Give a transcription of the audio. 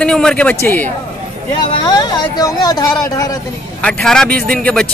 कितनी उम्र के बच्चे ये? ऐसे होंगे 18-18 दिन के। 18-20 दिन के बच्चे।